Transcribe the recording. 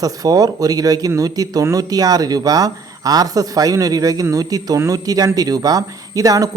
S 4 ഒരു കിലോയ്ക്ക് 196 രൂപ. RSS 5-ന് ഒരു കിലോയ്ക്ക് 192 രൂപ. ഇതാണ്.